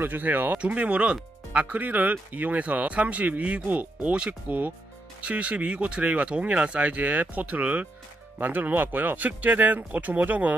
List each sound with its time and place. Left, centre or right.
0.0 s speech: right
0.5 s speech: right